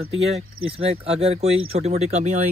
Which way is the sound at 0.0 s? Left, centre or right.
Right.